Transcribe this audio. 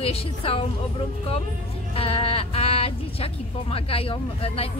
Się całą obróbką, a dzieciaki pomagają.